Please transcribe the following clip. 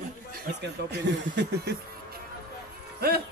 Vai esquentar o pneu. Hã?